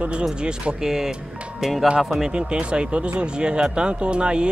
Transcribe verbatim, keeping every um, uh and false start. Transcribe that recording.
Todos os dias, porque tem um engarrafamento intenso aí todos os dias, já tanto na ida.